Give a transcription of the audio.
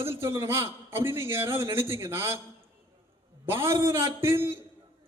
பதில் சொல்லணுமா அப்படின்னு நீங்க யாராவது நினைச்சீங்கன்னா, பாரத நாட்டின்